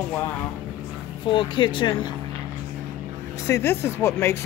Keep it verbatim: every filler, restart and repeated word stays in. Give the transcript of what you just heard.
Wow. Full kitchen. See, this is what makes